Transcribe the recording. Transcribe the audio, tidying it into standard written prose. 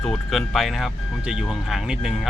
ตูดเกินไปนะครับ ผมจะอยู่ห่างๆนิดนึงครับ